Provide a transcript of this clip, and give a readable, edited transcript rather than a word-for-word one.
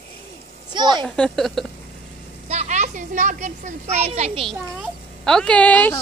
Good. That ash is not good for the plants, I think. Okay.